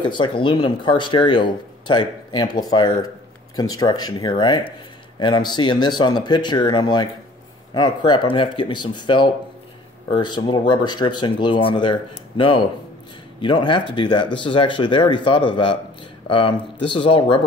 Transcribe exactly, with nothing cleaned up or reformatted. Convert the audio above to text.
It's like aluminum car stereo type amplifier construction here, right? And I'm seeing this on the picture and I'm like, oh crap, I'm gonna have to get me some felt or some little rubber strips and glue onto there. No, you don't have to do that. This is actually, they already thought of that. Um, this is all rubber.